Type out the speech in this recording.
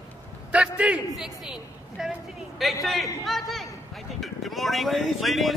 15, 16, 17, 18, 19. Good morning, ladies.